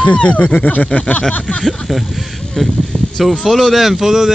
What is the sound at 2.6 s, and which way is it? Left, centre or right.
Speech, centre.